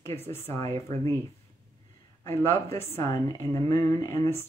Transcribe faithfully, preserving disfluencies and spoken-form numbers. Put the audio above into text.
gives a sigh of relief. I love the sun and the moon and the